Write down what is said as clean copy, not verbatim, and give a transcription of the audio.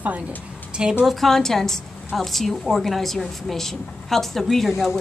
Find it. Table of contents helps you organize your information, helps the reader know where.